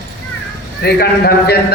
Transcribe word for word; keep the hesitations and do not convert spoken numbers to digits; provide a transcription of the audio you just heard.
Srikantham.